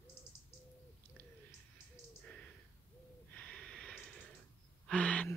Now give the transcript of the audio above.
And